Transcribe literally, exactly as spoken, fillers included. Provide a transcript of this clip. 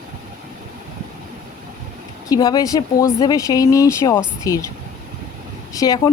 কীভাবে সে পোজ দেবে সেই নিয়েই সে অস্থির। সে এখন।